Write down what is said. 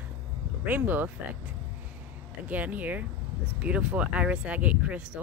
Rainbow effect. Again here, this beautiful iris agate crystal.